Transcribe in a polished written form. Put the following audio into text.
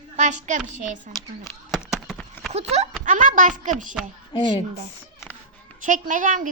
Başka bir şey sanırım. Kutu ama başka bir şey içinde. Evet. Çekmecem gibi.